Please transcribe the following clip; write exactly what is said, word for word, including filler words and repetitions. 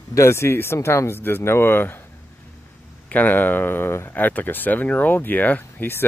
Does he, sometimes does Noah kinda act like a seven-year-old? Yeah, he's